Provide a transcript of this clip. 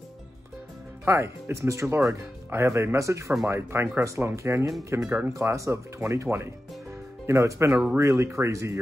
Hi, it's Mr. Lorig. I have a message from my Pinecrest Lone Canyon kindergarten class of 2020. You know, it's been a really crazy year.